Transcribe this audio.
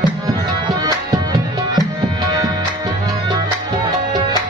(no speech)